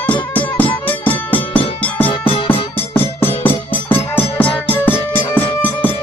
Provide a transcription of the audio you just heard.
(no speech)